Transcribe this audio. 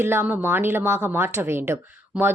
இல்லாம மாநிலமாக மாற்ற வேண்டும். மது.